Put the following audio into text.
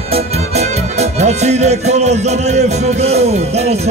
Znači ide kolo za najljepšu garu danas.